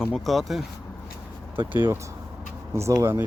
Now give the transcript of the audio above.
Самокати. Такий от зелений.